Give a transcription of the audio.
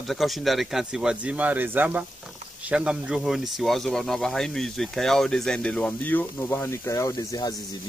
Taka ushinda rekantsi pvwadzima, rezamba, sha ngamdjo honisiwazo pvanu apvaha inu izo ikayao nde zaendelewa mbio, no pvahanu ikayao nde ze hazi zilio.